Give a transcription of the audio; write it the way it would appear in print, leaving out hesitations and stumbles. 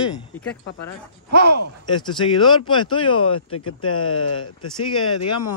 ¿Y qué es paparazzi? Este seguidor, pues, tuyo, que te sigue, digamos,